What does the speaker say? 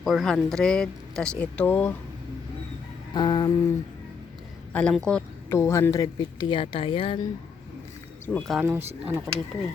400. Tas ito, alam ko 250 yata yan. Kasi magkano ano ko dito eh.